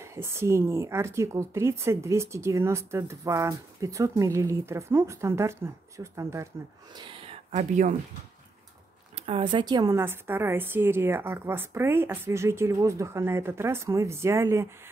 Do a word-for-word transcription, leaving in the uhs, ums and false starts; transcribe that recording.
Синий. Артикул тридцать двести девяносто два, пятьсот миллилитров. Ну, стандартно, все стандартно. Объем. А затем у нас вторая серия Акваспрей. Освежитель воздуха. На этот раз мы взяли